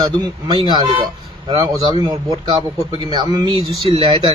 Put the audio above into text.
ꯑꯗꯨꯝ ꯃꯩ ꯉꯥꯜꯂꯤꯀꯣ꯫ ꯉꯔꯥꯡ ꯑꯣꯖꯥ ꯕꯤꯃꯣꯜ ꯚꯣꯠ ꯀꯥꯕ ꯈꯣꯠꯄꯒꯤ ꯃꯌꯥꯝ ꯑꯃ ꯃꯤꯁꯨ ꯆꯤꯜꯂꯦ ꯍꯥꯏꯇꯥꯔꯦ꯫